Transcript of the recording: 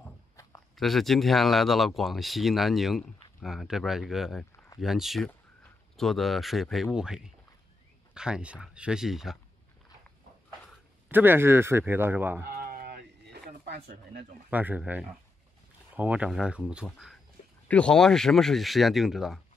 这是今天来到了广西南宁啊，这边一个园区做的水培雾培，看一下，学习一下。这边是水培的是吧？啊，也算是半水培那种吧。半水培，黄瓜长得还很不错。这个黄瓜是什么时间定植的？